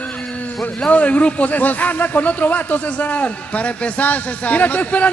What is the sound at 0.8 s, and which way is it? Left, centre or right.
Speech, centre.